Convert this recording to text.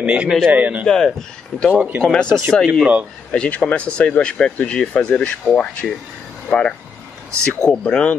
Mesma ideia, né? Então começa a sair, a gente começa a sair do aspecto de fazer o esporte para se cobrando.